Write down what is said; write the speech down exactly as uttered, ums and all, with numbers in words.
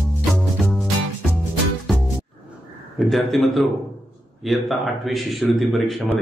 विद्यार्थी मित्रो, इयत्ता आठवी शिष्यवृत्ती परीक्षेमध्ये.